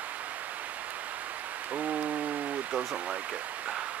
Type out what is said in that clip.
Oh, it doesn't like it.